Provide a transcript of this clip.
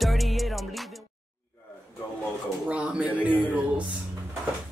38, I'm leaving. Go local. Ramen noodles.